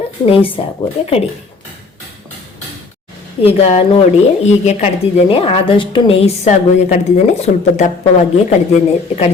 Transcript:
ನೈಸಾಗುವಾಗೆ ಕಡೀರಿ. ಈಗ ನೋಡಿ, ಹೀಗೆ ಕಡ್ದಿದ್ದೇನೆ. ಆದಷ್ಟು ನೈಸಾಗುವಾಗೆ ಕಡ್ದಿದ್ದೇನೆ, ಸ್ವಲ್ಪ ದಪ್ಪವಾಗಿಯೇ ಕಡ್ದಿದ್ದೇನೆ.